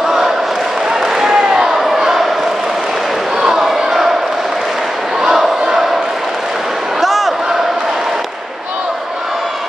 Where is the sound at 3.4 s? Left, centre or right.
Centre.